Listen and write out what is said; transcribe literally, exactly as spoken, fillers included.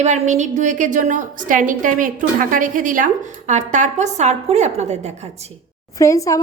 এবার মিনিট দুয়েকের জন্য স্ট্যান্ডিং টাইমে একটু ঢাকা রেখে দিলাম, আর তারপর সার্ভ করে আপনাদের দেখাচ্ছি। ফ্রেন্ডস।